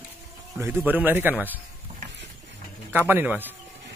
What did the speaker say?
Loh, itu baru melahirkan, Mas. Kapan ini, Mas?